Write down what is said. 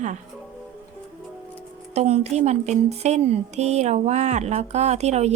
ตรงที่มันเป็นเส้นที่เราวาดแล้วก็ที่เรา